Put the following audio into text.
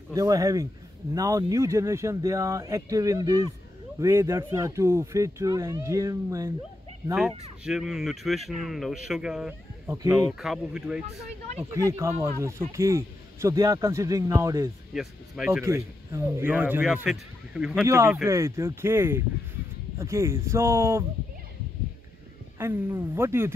They were having. Now new generation, they are active in this way, that's to fit and gym and now fit, gym, nutrition, no sugar, no carbohydrates. Okay, carbohydrates. Okay, so they are considering nowadays. Yes, it's my generation. We are fit. We want to You are be fit. Fit. Okay. Okay. So, and what do you